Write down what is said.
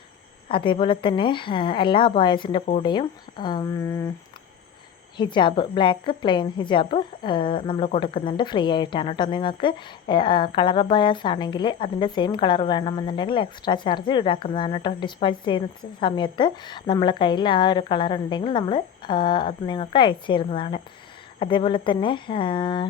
അതേപോലെ തന്നെ എല്ലാ അബായസിന്റെ കൂടെയും ഹിജാബ്, ബ്ലാക്ക് പ്ലെയിൻ ഹിജാബ് നമ്മൾ കൊടുക്കുന്നുണ്ട്, ഫ്രീ ആയിട്ടാണ് കേട്ടോ. നിങ്ങൾക്ക് കളർ അബായാസ് ആണെങ്കിൽ അതിന്റെ സെയിം കളർ വേണമെന്നുണ്ടെങ്കിൽ എക്സ്ട്രാ ചാർജ് ഈടാക്കുന്നതാണ് കേട്ടോ. ഡിസ്പാച്ച് ചെയ്യുന്ന സമയത്ത് നമ്മളെ കയ്യിൽ ആ ഒരു കളർ ഉണ്ടെങ്കിൽ നമ്മൾ അത് നിങ്ങൾക്ക് അയച്ചു തരുന്നതാണ്. അതേപോലെ തന്നെ.